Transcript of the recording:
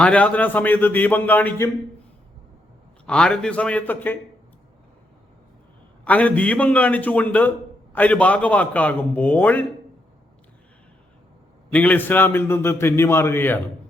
ആരാധനാ സമയത്ത് ദീപം കാണിക്കും, ആരതി സമയത്തൊക്കെ. അങ്ങനെ ദീപം കാണിച്ചുകൊണ്ട് അതിൽ ഭാഗവാക്കാകുമ്പോൾ നിങ്ങൾ ഇസ്ലാമിൽ നിന്ന് തെന്നിമാറുകയാണ്.